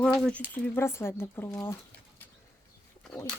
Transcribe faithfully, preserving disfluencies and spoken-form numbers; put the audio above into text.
Разу чуть собі браслет не порвала. Ой.